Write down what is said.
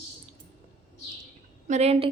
మరేంటి?